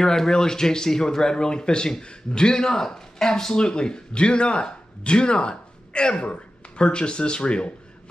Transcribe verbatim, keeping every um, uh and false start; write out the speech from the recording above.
Rad Reelers, J C here with Rad Reeling Fishing. Do not, absolutely do not, do not ever purchase this reel.